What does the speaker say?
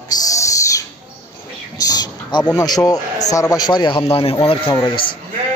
Abi ondan şu sarıbaş var ya Hamdani, ona bir tane vuracağız.